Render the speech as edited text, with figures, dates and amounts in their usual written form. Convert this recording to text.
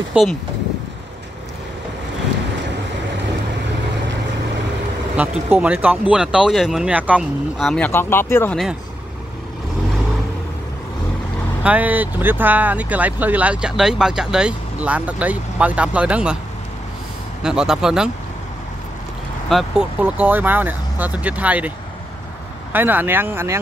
ពុំឡានទូពុំអានេះកង់4អាតូចឯងមិនមានអាកង់អាមានអាកង់10ទៀតហ៎នេះហើយជម្រាបថានេះកន្លែងផ្លូវឡើងចាក់ដីបើកចាក់ដីឡានដឹកដីបើកតាមផ្លូវហ្នឹងបាទណាបើកតាមផ្លូវហ្នឹងហើយពួកពលករឯមកនេះជនជាតិថៃនេះហើយនៅអានាង។